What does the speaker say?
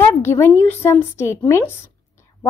I have given you some statements.